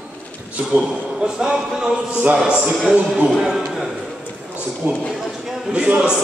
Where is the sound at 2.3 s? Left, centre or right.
Centre.